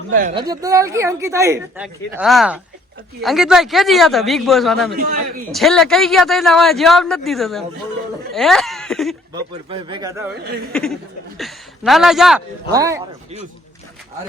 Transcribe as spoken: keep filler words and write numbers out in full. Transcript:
રજત દલાલ કે અંકિત આહિર? હા, અંકિતભાઈ કેદી ગયા હતા બિગ બોસ માં? તમે છેલ્લે કઈ ગયા હતા એના વાંહે જવાબ નથી દીધો તમે. હે? બપોર પછી ભેગા થાવ. ના ના, જા. વાંહે.